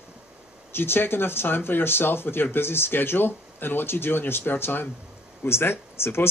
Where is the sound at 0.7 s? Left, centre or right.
Left.